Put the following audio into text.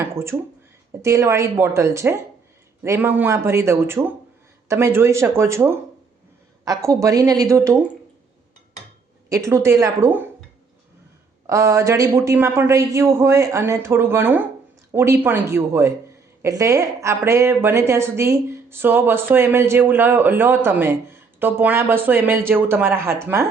નાખું છું. તેલવાળી જ બોટલ છે, એમાં હું આ ભરી દઉં છું. તમે જોઈ શકો છો, આખું ભરીને લીધું હતું એટલું તેલ આપણું જડીબુટ્ટીમાં પણ રહી ગયું હોય અને થોડું ઘણું ઉડી પણ ગયું હોય. એટલે આપણે બને ત્યાં સુધી 100-200 ml જેવું લો તમે તો 175 ml જેવું તમારા હાથમાં.